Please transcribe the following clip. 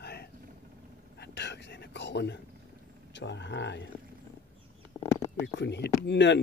That duck's in the corner, trying to hide. We couldn't hit nothing.